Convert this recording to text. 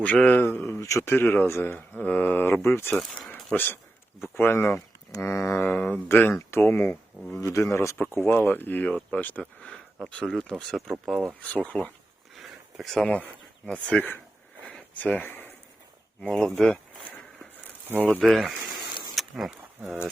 Вже чотири рази робив це. Ось буквально день тому людина розпакувала і от бачите, абсолютно все пропало, всохло. Так само на цих це молоде, ну,